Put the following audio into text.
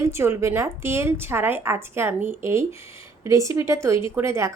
চলবে না, তেল ছাড়াই আজকে আমি এই রেসিপিটা তৈরি করে দেখা।